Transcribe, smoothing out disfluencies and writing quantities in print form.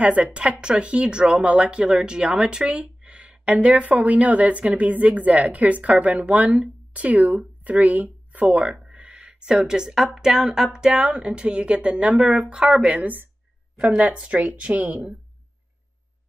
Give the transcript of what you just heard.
Has a tetrahedral molecular geometry, and therefore we know that it's going to be zigzag. Here's carbon 1, 2, 3, 4. So just up, down, up, down until you get the number of carbons from that straight chain.